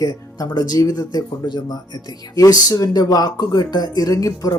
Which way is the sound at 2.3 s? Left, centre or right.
Left.